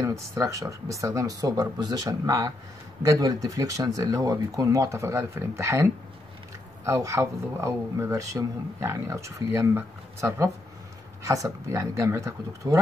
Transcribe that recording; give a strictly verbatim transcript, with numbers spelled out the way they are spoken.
Structure باستخدام ال superposition مع جدول ال deflections اللي هو بيكون معطى في الغالب في الامتحان، أو حافظه أو مبرشمهم يعني، أو تشوف اللي يمك تصرف حسب يعني جامعتك ودكتورك.